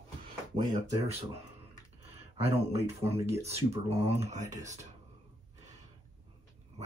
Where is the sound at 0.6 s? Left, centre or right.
Right.